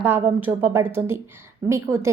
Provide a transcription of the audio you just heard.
ప్రభావం చూపబడుతుంది. మీకు.